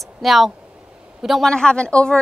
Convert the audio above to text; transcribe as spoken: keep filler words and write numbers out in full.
Now, we don't wanna have an over